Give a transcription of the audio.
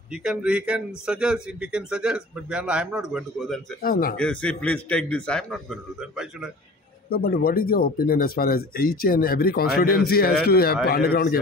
He can suggest, we can suggest, but I am not going to go there and say, No. "Yes, see, please take this." I am not going to do that. Why should I? No, but what is your opinion as far as each and every constituency has to have underground cable?